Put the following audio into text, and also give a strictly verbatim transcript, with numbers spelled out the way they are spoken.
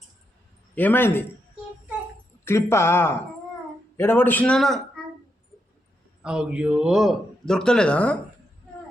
ఏమైంది? క్లిప్పా? ఎడబడిస్తున్నానా? అయ్యో, దొరుకుతలేదా?